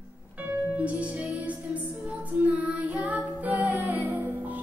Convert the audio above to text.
Dzisiaj jestem smutna jak deszcz.